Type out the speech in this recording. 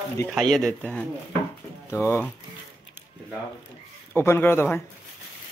दिखाइए देते हैं। तो ओपन करो तो भाई।